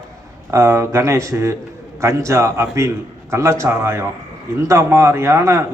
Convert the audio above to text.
கணேஷ், கஞ்சா, அபின், கள்ளச்சாராயம், இந்த மாதிரியான.